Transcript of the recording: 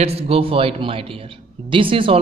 Let's go for it, my dear. This is